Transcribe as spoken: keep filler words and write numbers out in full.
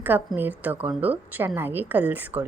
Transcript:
Cup ನೀರು ತಗೊಂಡು ಚೆನ್ನಾಗಿ ಕಲಸ್ಕೊಳ್ಳಿ.